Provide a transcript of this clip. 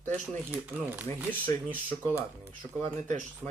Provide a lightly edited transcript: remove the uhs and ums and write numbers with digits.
Теж ну, не гірше, ніж шоколадний. Шоколадний теж.